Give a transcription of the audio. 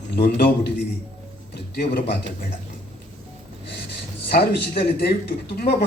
ನೊಂದೋಗ್ಬಿಟ್ಟಿದ್ದೀವಿ. ಪ್ರತಿಯೊಬ್ಬರು ಮಾತಾಡಬೇಡ. ಸಾರ್ ವಿಷಯದಲ್ಲಿ ದಯವಿಟ್ಟು ತುಂಬ.